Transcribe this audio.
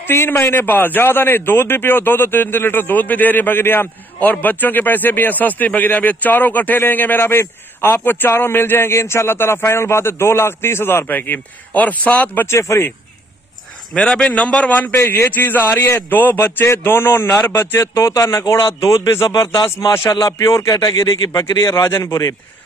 3 महीने बाद, ज्यादा नहीं, दूध भी पियो, 2-2 3-3 लीटर दूध भी दे रही बकरियां और बच्चों के पैसे भी है, सस्ती बकरियां भी। चारों इकट्ठे लेंगे मेरा भाई, आपको चारों मिल जाएंगे इंशाअल्लाह ताला। फाइनल बात है 2,30,000 रुपए की और 7 बच्चे फ्री। मेरा भी नंबर 1 पे ये चीज आ रही है, 2 बच्चे, दोनों नर बच्चे, तोता नकोड़ा, दूध भी जबरदस्त माशाल्लाह, प्योर कैटेगरी की बकरी है राजनपुरी।